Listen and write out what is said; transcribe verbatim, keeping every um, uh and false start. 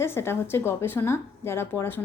সেটা হচ্ছে গবেষণা। যারা পড়াশোনা।